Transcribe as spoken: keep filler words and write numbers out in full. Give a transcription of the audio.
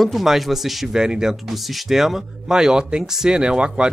Quanto mais vocês tiverem dentro do sistema, maior tem que ser, né, o aquário.